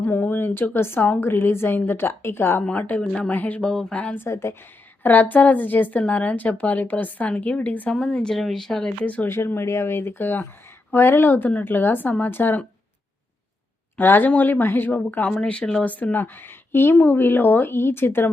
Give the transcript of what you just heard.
Movie నుంచి ఒక song release అయిందట. ఇక ఆ మాట విన్న మహేష్ బాబు ఫ్యాన్స్ అయితే రచ్చరచ్చ చేస్తున్నారని చెప్పాలి. ప్రస్తుతానికి వీటికి సంబంధించిన విషయాలు అయితే సోషల్ మీడియా వేదికగా వైరల్ అవుతున్నట్లుగా సమాచారం. రాజమౌళి మహేష్ బాబు కాంబినేషన్లో వస్తున్న ఈ మూవీలో ఈ చిత్రం.